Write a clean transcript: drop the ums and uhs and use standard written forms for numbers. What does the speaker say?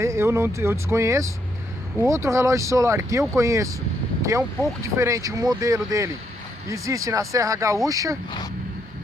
Eu desconheço. O outro relógio solar que eu conheço, que é um pouco diferente, o modelo dele, existe na Serra Gaúcha.